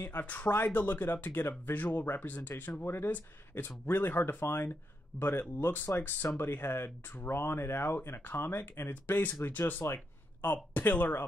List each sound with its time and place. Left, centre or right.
0.0 s speech: left